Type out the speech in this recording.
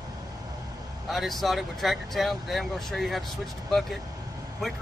I decided with Tractor Town. Today I'm going to show you how to switch the bucket quick.